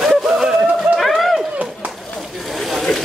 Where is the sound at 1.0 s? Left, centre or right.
Centre.